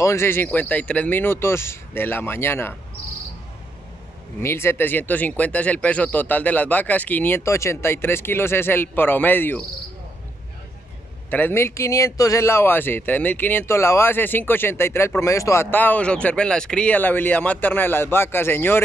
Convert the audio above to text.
11:53 minutos de la mañana. 1750 es el peso total de las vacas, 583 kilos es el promedio. 3500 es la base, 3500 la base, 583 el promedio, estos atados. Observen las crías, la habilidad materna de las vacas, señores.